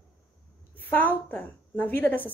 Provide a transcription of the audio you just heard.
Falta na vida dessas